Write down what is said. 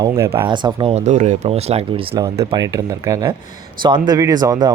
அவங்க இப்போ as of no வந்து ஒரு ப்ரொமோஷனல் ஆக்டிவிட்டீஸில் வந்து பண்ணிகிட்டு இருந்திருக்காங்க. ஸோ அந்த வீடியோஸை வந்து.